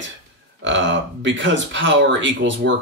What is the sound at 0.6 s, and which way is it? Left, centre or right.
Speech, right.